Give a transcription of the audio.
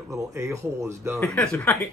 Little a-hole is done. That's right.